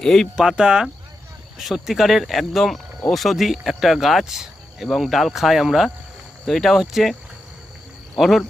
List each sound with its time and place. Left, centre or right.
0.0 s speech: centre
0.3 s speech: centre